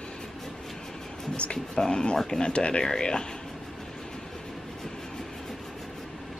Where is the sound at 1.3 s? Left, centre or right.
Left.